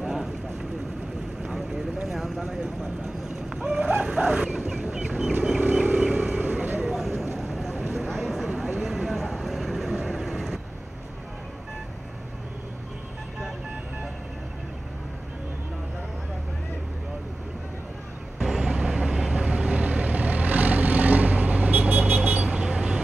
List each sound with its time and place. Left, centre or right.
0.0 s vehicle: centre
2.0 s vehicle: centre
2.4 s speech: centre
3.5 s a sound: centre
4.0 s dog: centre
5.6 s vehicle: right
6.8 s vehicle: centre
7.3 s a sound: centre
8.5 s vehicle: centre
18.4 s vehicle: centre